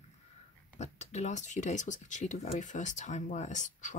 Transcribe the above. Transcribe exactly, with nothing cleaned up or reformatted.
But the last few days was actually the very first time where I struggled.